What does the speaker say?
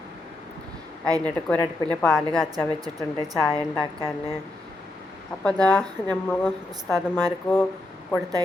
അതിന്റെ ഇടയ്ക്ക് ഒരടുപ്പിൽ പാല് കാച്ചാൻ വെച്ചിട്ടുണ്ട് ചായ ഉണ്ടാക്കാൻ. അപ്പോൾ ഇതാ നമ്മൾ ഉസ്താദുമാർക്ക് കൊടുത്ത.